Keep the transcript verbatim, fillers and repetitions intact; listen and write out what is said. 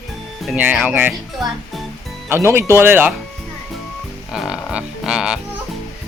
เป็นไงเอาไง อีกตัว เอานกอีกตัวเลยเหรอ อ่าอ่าอ่า